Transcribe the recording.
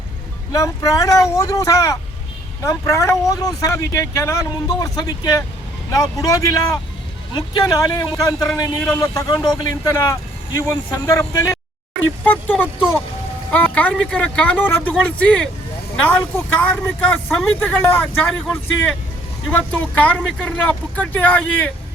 ನಮ್ಮ ಪ್ರಾಣ ಹೋದ್ರೂ ಸಹ ಅದಕ್ಕೆ ಕೆನಾಲ್ ಮುಂದುವರ್ಸೋದಿಕ್ಕೆ ನಾವು ಬಿಡೋದಿಲ್ಲ. ಮುಖ್ಯ ನಾಲೆಯ ಮುಖಾಂತರನೇ ನೀರನ್ನು ತಗೊಂಡೋಗ್ಲಿ ಅಂತನ ಈ ಒಂದು ಸಂದರ್ಭದಲ್ಲಿ 29 ಕಾರ್ಮಿಕರ ಕಾನೂನು ರದ್ದುಗೊಳಿಸಿ, 4 ಕಾರ್ಮಿಕ ಸಮಿತಿಗಳ ಜಾರಿಗೊಳಿಸಿ, ಇವತ್ತು ಕಾರ್ಮಿಕರನ್ನ ಪುಕ್ಕಟ್ಟೆಯಾಗಿ.